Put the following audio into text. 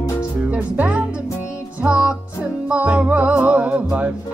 There's bound to be talk tomorrow.